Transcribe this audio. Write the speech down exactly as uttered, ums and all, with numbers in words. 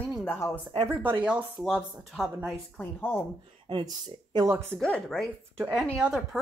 Cleaning the house. Everybody else loves to have a nice clean home, and it's it looks good, right? To any other person.